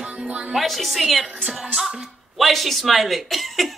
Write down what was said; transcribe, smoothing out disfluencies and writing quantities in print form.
Why is she singing? Why is she smiling?